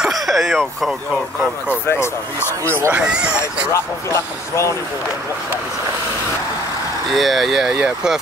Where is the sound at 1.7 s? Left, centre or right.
Left.